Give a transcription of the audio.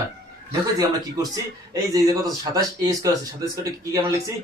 দেখো যে আমরা কি করছি, এই যে কত 27 এ স্কোয়ার আছে, 27 স্কোয়ারটা কি কি আমরা লিখছি?